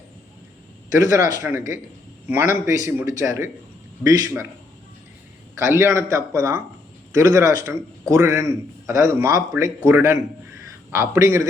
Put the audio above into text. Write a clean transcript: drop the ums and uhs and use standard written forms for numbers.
திருதராஷ்டிரனுக்கு மனம் பேசி முடித்தார் பீஷ்மர். கல்யாணத்தை அப்போ தான் திருதராஷ்டிரன் குருடன், அதாவது மாப்பிள்ளை குருடன் அப்படிங்கிறது.